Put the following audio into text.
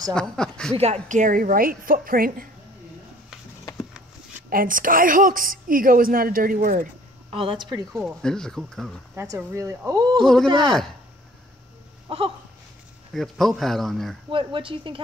So we got Gary Wright, Footprint, and Skyhooks. Ego is not a dirty word. Oh, that's pretty cool. It is a cool cover. That's a really... Oh, look at that. Oh. I got the Pope hat on there. What do you think